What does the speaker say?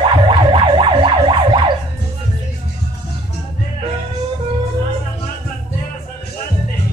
Nada más banderas adelante.